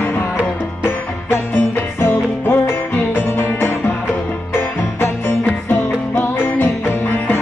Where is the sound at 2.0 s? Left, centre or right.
Left.